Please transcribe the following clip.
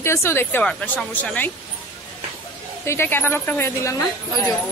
ডিটেলসও দেখতে পারবেন, সমস্যা নাই। তো এটা ক্যাটালগটা হয়ে দিলাম না, ওই যে।